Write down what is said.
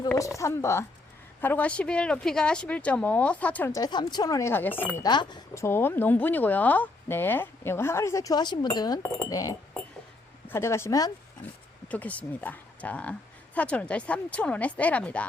253번 가로가 11, 높이가 11.5, 4,000원짜리 3,000원에 가겠습니다. 좀 농분이고요. 네, 이거 항아리색 좋아하신 분들은 네, 가져가시면 좋겠습니다. 자, 4,000원짜리 3,000원에 세일합니다.